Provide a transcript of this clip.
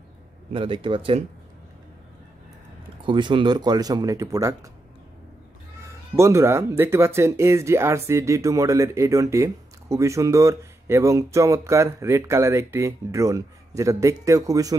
আপনারা দেখতে পাচ্ছেন খুবই সুন্দর কোয়ালিটি সম্পন্ন একটি প্রোডাক্ট। বন্ধুরা দেখতে পাচ্ছেন HDRC D2 মডেলের এই ড্রোনটি খুবই সুন্দর এবং চমৎকার রেড কালারের একটি ড্রোন, যেটা দেখতেও খুবই সুন্দর।